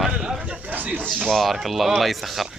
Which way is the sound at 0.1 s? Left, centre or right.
Centre.